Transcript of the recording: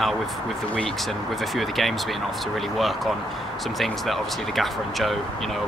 Now with the weeks and with a few of the games being off, to really work on some things that obviously the gaffer and Joe, you know,